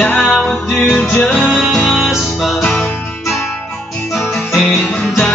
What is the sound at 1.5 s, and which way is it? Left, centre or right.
Music, centre.